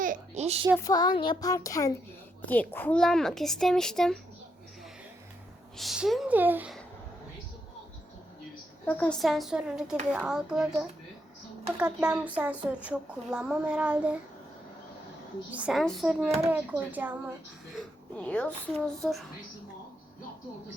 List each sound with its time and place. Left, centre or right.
0.0 s a child's voice: right
0.9 s a child's voice: centre
5.7 s a woman's voice: centre
8.9 s a woman's voice: centre
15.5 s a woman's voice: centre
17.7 s a woman's voice: centre